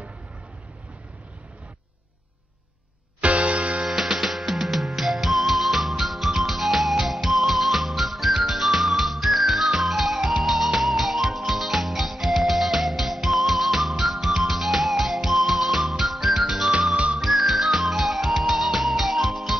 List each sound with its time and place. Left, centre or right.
3.2 s music: right
3.8 s music: centre